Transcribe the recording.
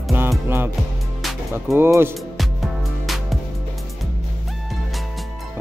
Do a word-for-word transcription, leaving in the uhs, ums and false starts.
Lap, lap. Bagus.